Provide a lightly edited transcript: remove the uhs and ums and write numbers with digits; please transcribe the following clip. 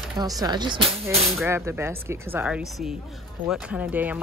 Also, I just went ahead and grabbed the basket because I already see what kind of day I'm